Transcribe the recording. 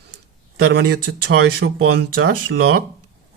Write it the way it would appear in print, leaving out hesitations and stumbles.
তার মানে হচ্ছে 650 লগ।